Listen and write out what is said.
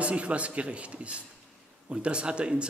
Ich, was gerecht ist. Und das hat er in